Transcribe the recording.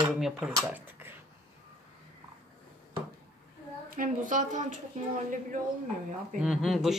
Yorum yaparız artık. Hem bu zaten çok muhallebili olmuyor ya benim. Hı, bu.